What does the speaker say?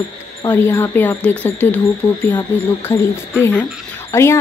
और यहाँ पे आप देख सकते हो धूप वूप यहाँ पे लोग खरीदते हैं। और यहाँ।